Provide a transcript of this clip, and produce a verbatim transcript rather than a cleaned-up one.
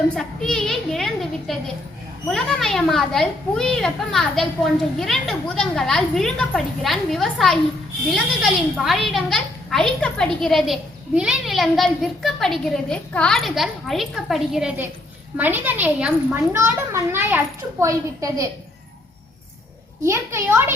சக்தியையே இழந்து விட்டது. உலகமயமாதல், புவி வெப்பமாதல் போன்ற இரண்டு பூதங்களால் விழுங்கப்படுகிறான் விவசாயி. விலங்குகளின் வாழிடங்கள் அழிக்கப்படுகிறது. விளைநிலங்கள் விற்கப்படுகிறது. காடுகள் அழிக்கப்படுகிறது. மனிதநேயம் மண்ணோடு மண்ணாய் அற்று போய்விட்டது. இயற்கையோடு.